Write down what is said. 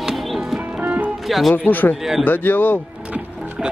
Ну слушай, доделал.